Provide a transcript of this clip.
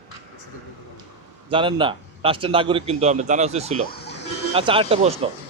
জানেন না? রাষ্ট্রের নাগরিক কিন্তু আপনি, জানা উচিত ছিল। আচ্ছা, আরেকটা প্রশ্ন।